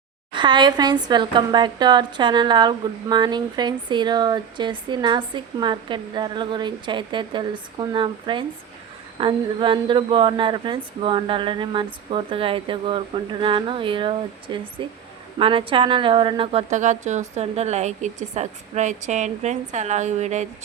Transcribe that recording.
Hi friends, welcome back to our channel. All good morning friends. ఈరోజు వచ్చేసి Nashik market ధరల గురించి అయితే తెలుసుకుందాం ఫ్రెండ్స్. అందరూ బాగున్నారు ఫ్రెండ్స్? బాగుండాలని మనస్ఫూర్తిగా అయితే కోరుకుంటున్నాను. ఈరోజు వచ్చేసి మన ఛానల్ ఎవరైనా కొత్తగా చూస్తుంటే లైక్ ఇచ్చి సబ్స్క్రైబ్ చేయండి ఫ్రెండ్స్. అలాగే వీడియో అయితే.